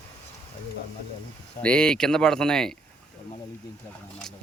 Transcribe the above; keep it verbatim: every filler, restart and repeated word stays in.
రే కింద పడుతున్నాయి. మళ్ళీ.